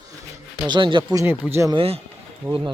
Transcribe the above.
Narzędzia później pójdziemy, bo